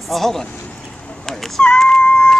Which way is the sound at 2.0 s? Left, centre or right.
Left.